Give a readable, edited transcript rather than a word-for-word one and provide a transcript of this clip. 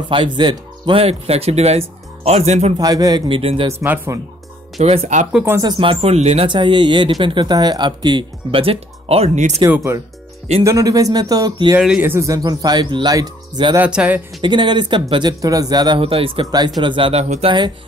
5Z वो है एक फ्लैगशिप डिवाइस और Zenfone 5 है एक mid ranger smartphone. तो वैसे आपको कौन सा स्मार्टफोन लेना चाहिए ये डिपेंड करता है आपकी बजट और नीड्स के ऊपर। इन दोनों डिवाइस में तो clearly Asus Zenfone 5 Lite ज़्यादा अच्छा है, लेकिन अगर इसका बजट थोड़ा ज़्यादा होता है, इसका प्राइस थोड़ा ज़्यादा होता है,